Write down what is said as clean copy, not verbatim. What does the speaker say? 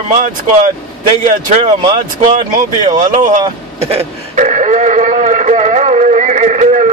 Mod Squad, they got Trail Mod Squad Mobile. Aloha. Aloha, Mod Squad. I don't know if you can tell.